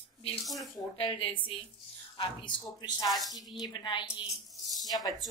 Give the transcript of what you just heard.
बिल्कुल होटल जैसे। आप इसको प्रसाद के लिए बनाइए या बच्चों।